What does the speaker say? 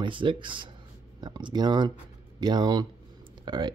26. That one's gone. Gone. All right.